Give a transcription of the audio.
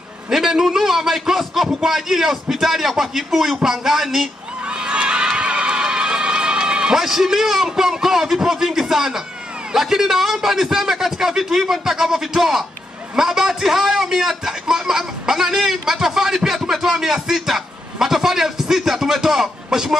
Nimenunua microscope kwa ajili ya hospitali ya kwa Kibuyu Pangani. Mheshimiwa mkuu wa mkoa, vipo vingi sana, lakini naomba niseme katika vitu hivyo nitakavyovitoa, mabati hayo matofali pia tumetoa 600, matofali 6,000 tumetoa Mheshimiwa.